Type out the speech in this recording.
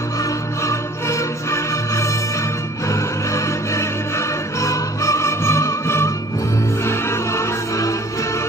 (no speech)